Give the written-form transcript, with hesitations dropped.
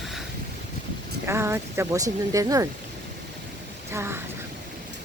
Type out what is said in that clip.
아, 진짜 멋있는 데는, 자.